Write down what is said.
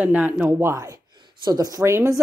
And not know why. So the frame is